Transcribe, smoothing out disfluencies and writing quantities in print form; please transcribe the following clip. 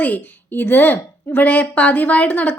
ഇത് ഇവിടെ പതിവായിട്ട് നടക്കും.